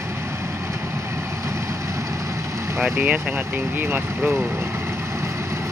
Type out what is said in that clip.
Padinya sangat tinggi Mas Bro.